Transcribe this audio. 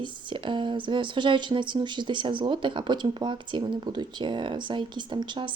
Зважаючи на ціну 60 злотих, а потім по акції вони будуть за якийсь там час.